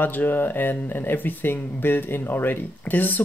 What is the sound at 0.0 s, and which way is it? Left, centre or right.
Speech, left.